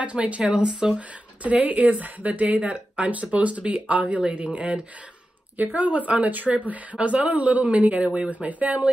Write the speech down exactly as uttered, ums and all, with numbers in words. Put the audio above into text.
Back to my channel. So today is the day that I'm supposed to be ovulating, and your girl was on a trip. I was on a little mini getaway with my family.